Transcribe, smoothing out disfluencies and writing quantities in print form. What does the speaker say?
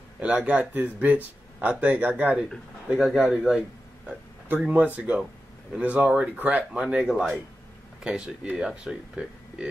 And I got this bitch. I think I got it like 3 months ago. And it's already cracked, my nigga. Like, I can't show you. Yeah, I can show you the pic.